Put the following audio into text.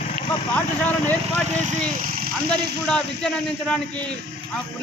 ఒక పాఠశాలను ఏర్పాటు చేసి అందరికీ కూడా విద్యను అందించడానికి.